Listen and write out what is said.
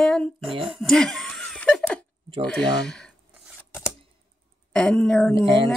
Yeah. Jolteon. And